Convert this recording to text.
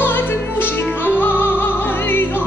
Muzsikálja.